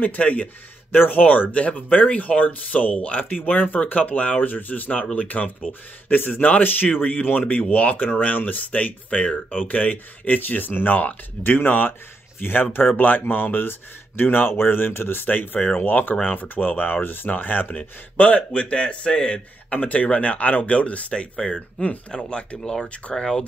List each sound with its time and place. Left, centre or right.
0.0 s speech: left
0.9 s speech: left
1.2 s speech: left
19.7 s speech: left